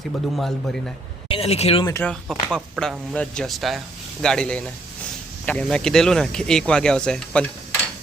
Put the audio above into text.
બધું માલ ભરીને. ફાઇનલી ખેડૂત મિત્ર, પપ્પા આપણા હમણાં જ જસ્ટ આવ્યા ગાડી લઈને. મેં કીધેલું ને કે 1 વાગે આવશે, પણ.